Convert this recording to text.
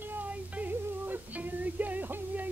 아이고.